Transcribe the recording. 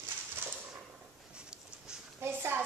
Pensate.